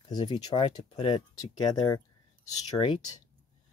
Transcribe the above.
Because if you try to put it together straight,